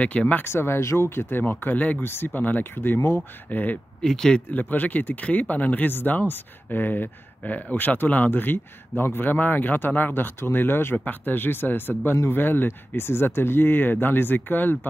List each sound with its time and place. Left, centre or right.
0.0 s speech: left
0.4 s speech: left
4.0 s speech: centre
4.5 s speech: left